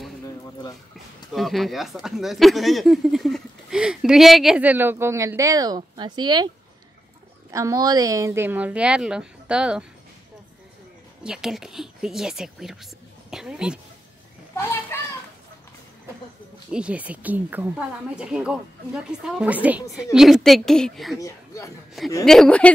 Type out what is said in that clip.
Toda payasa. No es Riégueselo con el dedo, así es. A modo de moldearlo todo. Y aquel, y ese virus. Mire. Y ese King Kong. Para la mecha King Kong. Y aquí estaba. Usted, ¿y usted qué? De hueso.